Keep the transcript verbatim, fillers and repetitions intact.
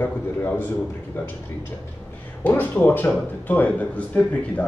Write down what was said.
Kako da realizujemo prekidače tri i četiri. Ono što uočavate, to je da kroz te prekidače